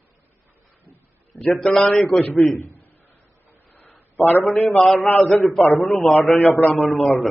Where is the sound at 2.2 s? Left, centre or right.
Left.